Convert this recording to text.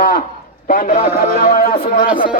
15 खालना खूप सुंदर असं.